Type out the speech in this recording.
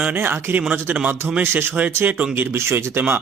আখেরি মোনাজাতের মাধ্যমে শেষ হয়েছে টঙ্গীর বিশ্ব ইজতেমা।